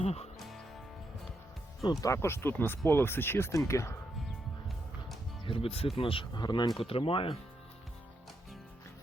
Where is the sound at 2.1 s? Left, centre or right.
Left.